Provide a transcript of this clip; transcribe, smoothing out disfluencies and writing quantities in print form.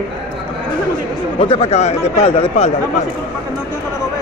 Ponte para acá, de espalda, de espalda, de espalda.